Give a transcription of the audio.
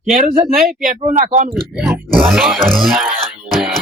Kerosene નહીં, petrol નાખવાનું.